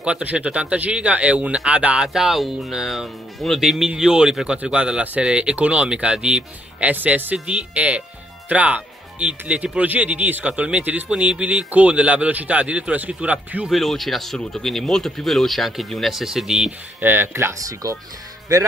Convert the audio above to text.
480 GB, è un ADATA, uno dei migliori per quanto riguarda la serie economica di SSD, è tra le tipologie di disco attualmente disponibili con la velocità di lettura e scrittura più veloce in assoluto, quindi molto più veloce anche di un SSD classico.